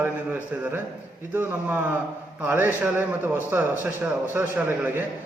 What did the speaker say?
ಕಾರ್ಯನಿರ್ವಹಿಸ್ತಾ ಇದ್ದಾರೆ. ಇದು ನಮ್ಮ ಹಳೆಯ ಶಾಲೆ ಮತ್ತು ಹೊಸ ಶಾಲೆಗಳಿಗೆ.